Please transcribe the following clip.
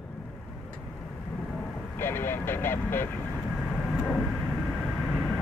21, clear time search.